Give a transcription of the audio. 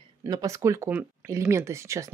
Но поскольку элементы сейчас